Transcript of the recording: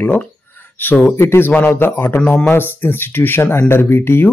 So it is one of the autonomous institution under VTU.